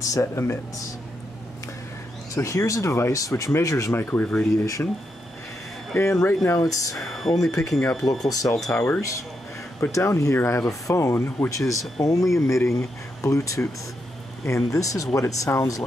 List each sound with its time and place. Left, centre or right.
0.0 s a sound: left
2.3 s speech: left
3.9 s speech: left
5.9 s speech: left
7.0 s speech: centre
8.3 s speech: left
8.7 s speech: left
9.8 s speech: left